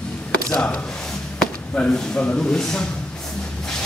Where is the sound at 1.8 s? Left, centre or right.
Centre.